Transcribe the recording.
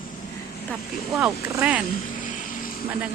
Tapi wow, keren. Pemandangan.